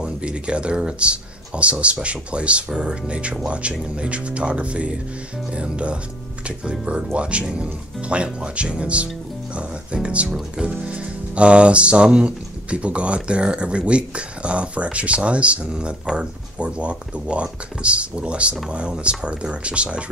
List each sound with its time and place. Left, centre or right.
0.0 s speech: right